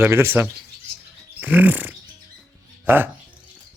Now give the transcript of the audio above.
Bilirsem. Ha?